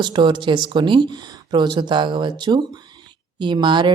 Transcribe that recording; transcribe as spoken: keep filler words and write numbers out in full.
Store చేసుకొని రోజు తాగవచ్చు. ఈ మారేడు.